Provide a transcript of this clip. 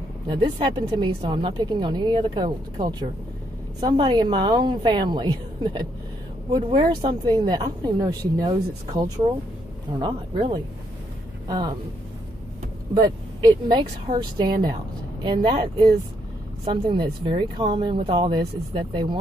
Now, this happened to me, so I'm not picking on any other culture. Somebody in my own family that would wear something that I don't even know if she knows it's cultural or not, really. But it makes her stand out. And that is something that's very common with all this, is that they want